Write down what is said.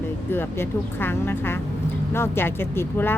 เลยเกือบจะทุกครั้งนะคะ นอกจากจะติดธุระ